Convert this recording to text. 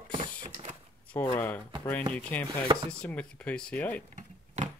For a brand new Campag system with the PC8.